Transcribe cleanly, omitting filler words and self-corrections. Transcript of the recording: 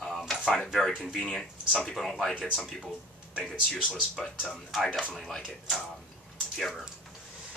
I find it very convenient. Some people don't like it, some people think it's useless, but I definitely like it. If you ever